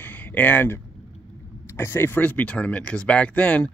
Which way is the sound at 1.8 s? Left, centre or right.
Left.